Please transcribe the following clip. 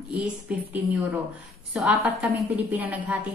is 15 euro. So, apat kaming Pilipina naghati.